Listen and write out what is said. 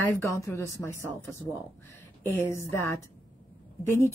I've gone through this myself as well, is that they need